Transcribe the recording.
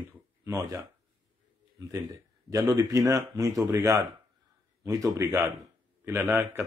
No odja. Ntende? Djaló di Pina, muito obrigado. Muito obrigado. Kila la ka